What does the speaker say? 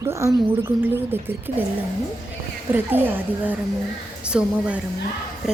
ఇప్పుడు ఆ మూడు గుండ్లు దగ్గరికి వెళ్ళాము. ప్రతి ఆదివారము, సోమవారము.